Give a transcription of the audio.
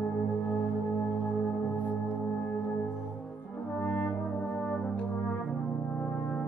(no speech)